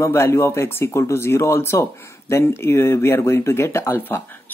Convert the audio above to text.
Value of x equal to 0 also, then we are going to get alpha.